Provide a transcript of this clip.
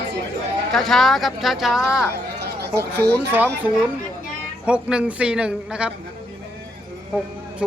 ช้าๆครับช้าๆ60206141นะครับ6